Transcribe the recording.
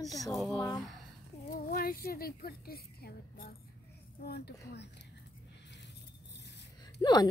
So, Mom, why should I put this cabbage, Mom? I want to plant. No.